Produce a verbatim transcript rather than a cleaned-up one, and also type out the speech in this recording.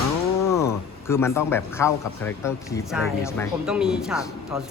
อ๋อคือมันต้องแบบเข้ากับ character คลิปอะไรอย่างงี้ใช่ไหม ผมต้องมีฉากถอด